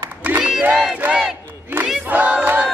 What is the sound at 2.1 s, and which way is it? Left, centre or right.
Battle cry, right.